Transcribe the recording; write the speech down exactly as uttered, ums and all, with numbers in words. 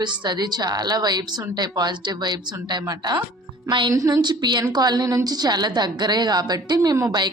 అనిపిస్తుంది. చాలా వైబ్స్ ఉంటాయి, పాజిటివ్ వైబ్స్ ఉంటాయి అన్నమాట. మా ఇంటి నుంచి పిఎన్ కాలనీ నుంచి చాలా దగ్గరే కాబట్టి మేము బైక్.